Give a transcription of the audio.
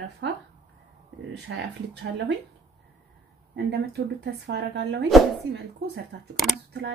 ቀረፋ ሻይ አፍልቻለሁኝ። እንደምትወዱት ተስፋ አረጋለሁኝ። በዚህ መልኩ ሰርታችሁ ቅመሱ ትላለች።